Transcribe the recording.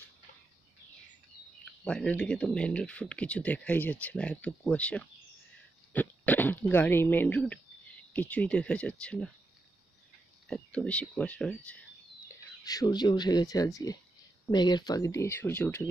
বাইরের দিকে তো main road food কিছু দেখাই যাচ্ছে না, এত কুয়াশা। গাড়ি, মেন রোড কিছুই দেখা যাচ্ছে না, এত বেশি কুয়াশা হয়েছে। সূর্য উঠে গেছে আজকে, মেঘের ফাঁক দিয়ে সূর্য উঠে গেছে।